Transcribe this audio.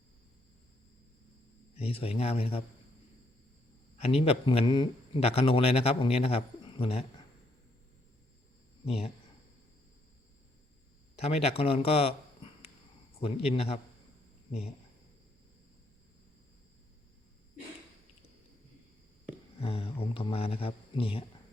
อันนี้สวยงามเลยนะครับ อันนี้แบบเหมือนดักคโนเลยนะครับ องค์นี้นะครับดูนะ นี่ฮะ ถ้าไม่ดักคโนนก็ ขุนอินนะครับ นี่ฮะ องค์ต่อมานะครับนี่ฮะ